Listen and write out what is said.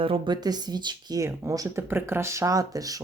Робити свічки, можете прикрашати.